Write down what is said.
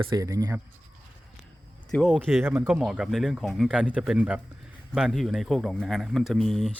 กษตรอย่างเงี้ยครับ ถือว่าโอเคครับมันก็เหมาะกับในเรื่องของการที่จะเป็นแบบบ้านที่อยู่ในโคกหนองนานะมันจะมี